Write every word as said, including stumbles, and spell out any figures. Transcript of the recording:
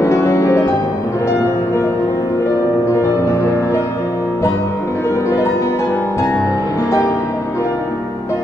(no speech)